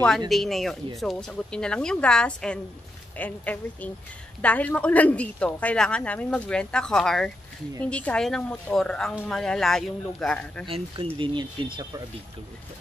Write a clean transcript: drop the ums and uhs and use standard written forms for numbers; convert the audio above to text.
One day na yon. So, sagot nyo na lang yung gas and everything. Dahil maulan dito, kailangan namin mag-rent a car. Hindi kaya ng motor ang malalayong lugar. And convenient din siya for a big group.